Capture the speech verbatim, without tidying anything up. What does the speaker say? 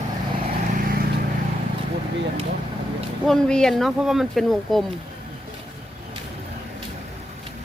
วนเวียนเนาะ วนเวียนเนาะเพราะว่ามันเป็นวงกลม